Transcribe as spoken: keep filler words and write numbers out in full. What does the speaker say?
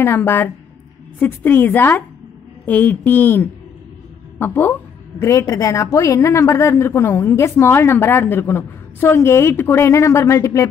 Number six threes are eighteen. அப்போது greater than. அப்போது என்ன நம்பர் தான் இருந்திருக்கணும்? இங்கே ஸ்மால் நம்பராக இருந்திருக்கணும். ஸோ இங்கே எயிட் கூட என்ன நம்பர் மல்டிப்ளை?